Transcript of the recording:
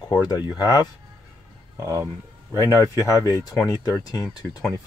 Accord that you have. Right now, if you have a 2013 to 2015